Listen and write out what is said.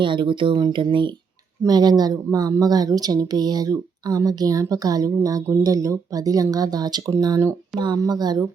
అడుగుతూ ఉంటుంది. మేడం గారు, మా అమ్మగారు చనిపోయారు. ఆమె జ్ఞాపకాలు నా గుండెల్లో పదిలంగా దాచుకున్నాను. మా అమ్మగారు.